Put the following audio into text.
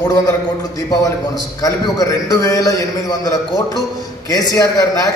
300 కోట్లు దీపావళి బోనస్ కలిపి ఒక 2800 కోట్లు కేసీఆర్ గారి నాయకత్వం.